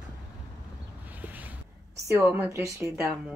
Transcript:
Все, мы пришли домой.